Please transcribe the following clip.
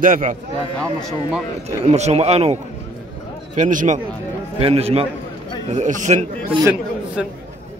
دافعه. دافعه مرشومه. مرشومه انوك. فيها النجمة، فيها النجمة. السن السن السن.